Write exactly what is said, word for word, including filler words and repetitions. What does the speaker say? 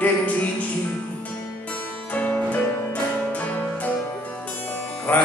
Didn't treat you.